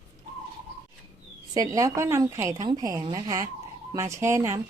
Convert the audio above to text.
เสร็จแล้วก็นำไข่ทั้งแผงนะคะ มาแช่น้ำ